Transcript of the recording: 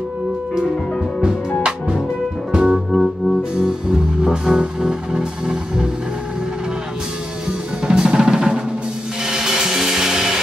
(no speech)